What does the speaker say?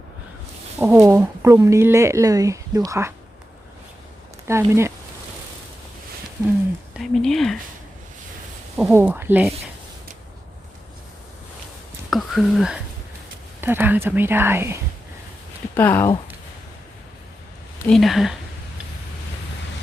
โอ้โห กลุ่มนี้เละเลยดูค่ะ ได้ไหมเนี่ย ได้ไหมเนี่ย โอ้โห เละ ก็คือท่าทางจะไม่ได้ หรือเปล่า นี่นะคะ